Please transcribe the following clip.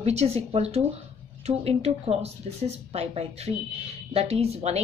Which is equal to 2 into cos, this is pi by 3, that is 1.